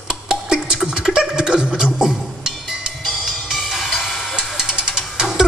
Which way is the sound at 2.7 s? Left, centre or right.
Centre.